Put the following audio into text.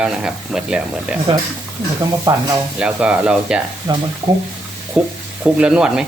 นะครับหมดแล้วหมดแล้ว แล้วก็มาปั่นเรา แล้วก็เราจะ เรามาคลุก คลุกคลุกแล้วนวดไหม